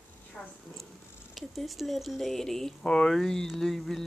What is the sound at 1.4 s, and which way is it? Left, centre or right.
Speech, centre.